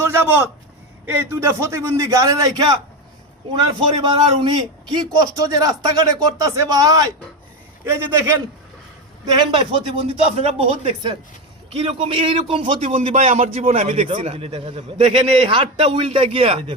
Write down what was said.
যাবত এই দুইটা প্রতিবন্ধী গাড়ি রাইখা ওনার পরিবার আর উনি কি কষ্ট যে রাস্তাঘাটে করতেছে ভাই। এই যে দেখেন দেখেন ভাই, প্রতিবন্ধী তো আপনারা বহুত দেখছেন, কিরকম এইরকম প্রতিবন্ধী ভাই আমার জীবনে আমি দেখছি না। দেখেন এই হাতটা উল্টা গিয়া।